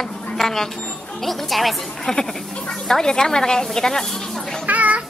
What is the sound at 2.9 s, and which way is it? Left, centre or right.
A woman's voice, centre.